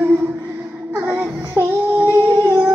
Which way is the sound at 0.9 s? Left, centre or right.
Right.